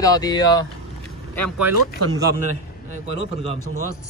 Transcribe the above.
Giờ thì em quay lốt phần gầm này, này. Quay lốt phần gầm xong đó.